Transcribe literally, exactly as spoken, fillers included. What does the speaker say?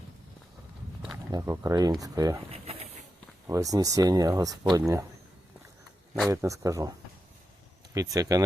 Як українською? Вознесення Господнє. Навіть не скажу. Піця.